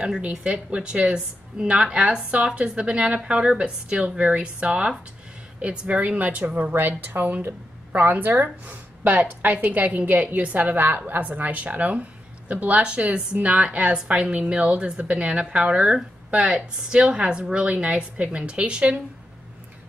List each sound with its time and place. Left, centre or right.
0.0 s a woman's voice: centre